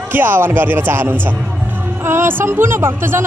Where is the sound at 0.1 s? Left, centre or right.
Right.